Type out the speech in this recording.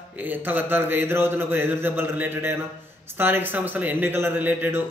తనకు ఎదురవుతున్న ఎదురు దెబ్బలు రిలేటెడ్ అయినా, స్థానిక సంస్థల ఎన్నికల రిలేటెడ్.